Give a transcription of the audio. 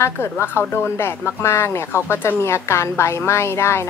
ถ้าเกิดว่าเขาโดนแดดมากๆเนี่ยเขาก็จะมีอาการใบไหม้ได้